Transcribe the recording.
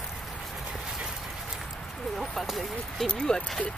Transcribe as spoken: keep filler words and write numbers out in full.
You know, in you.